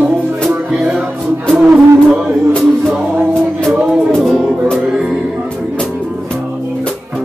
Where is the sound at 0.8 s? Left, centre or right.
Right.